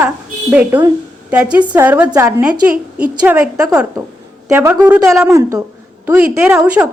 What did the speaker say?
भेटून त्याची सर्व जाणण्याची इच्छा व्यक्त करतो. तेव्हा गुरु त्याला म्हणतो, तू इथे राहू शकतो.